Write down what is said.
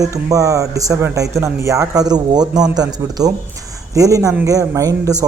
ತುಂಬ ಡಿಸಪಾಯಿಂಟ್ ಆಯಿತು. ನಾನು ಯಾಕಾದರೂ ಹೋದ್ನೋ ಅಂತ ಅನಿಸ್ಬಿಡ್ತು. ರಿಯಲಿ ನನಗೆ ಮೈಂಡ್.